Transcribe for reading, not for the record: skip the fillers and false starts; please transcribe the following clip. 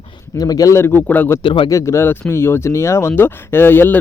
ನಿಮಗೆಲ್ಲರಿಗೂ ಕೂಡ ಗೊತ್ತಿರುವ ಹಾಗೆ ಗೃಹಲಕ್ಷ್ಮಿ ಯೋಜನೆಯ ಒಂದು ಎಲ್ಲ.